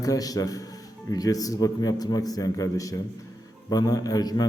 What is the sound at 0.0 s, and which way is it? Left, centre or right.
A man's voice, centre.